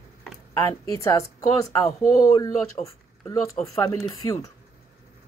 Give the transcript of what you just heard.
And it has caused a whole lot of family feud.